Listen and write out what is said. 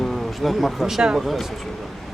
Ждать Мархасина. Да. Мархасича, да.